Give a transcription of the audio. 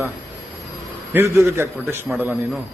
ನಿರುದ್ಯೋಗಕ್ಕೆ ಯಾಕೆ ಪ್ರೊಟೆಸ್ಟ್ ಮಾಡಲ್ಲ ನೀನು?